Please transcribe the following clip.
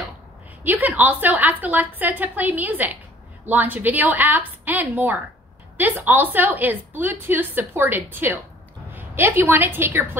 You can also ask Alexa to play music, launch video apps, and more. This also is Bluetooth supported too. If you want to take your